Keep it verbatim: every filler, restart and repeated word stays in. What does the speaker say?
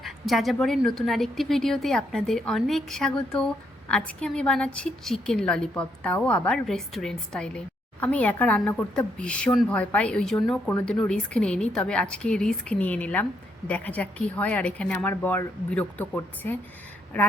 যাযাবরের নতুন আরেকটি ভিডিওতে আপনাদের অনেক স্বাগত। আজকে আমি বানাচ্ছি চিকেন ললিপপ, তাও আবার রেস্টুরেন্ট স্টাইলে। আমি একা রান্না করতে ভীষণ ভয় পাই, ওই জন্য কোনোদিনও রিস্ক নিইনি, তবে আজকে রিস্ক নিয়ে নিলাম, দেখা যাক কি হয়। আর এখানে আমার বর বিরক্ত করছে।